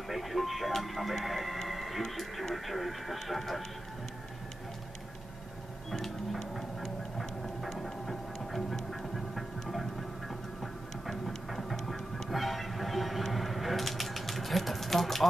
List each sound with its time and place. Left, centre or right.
0.1 s speech: centre
1.7 s music: centre
2.5 s speech: centre
5.9 s speech: centre
6.5 s a sound: centre
11.7 s music: centre
13.3 s typewriter: centre